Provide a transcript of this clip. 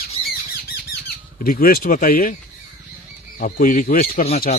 Request बताइए, आप कोई रिक्वेस्ट करना चाह।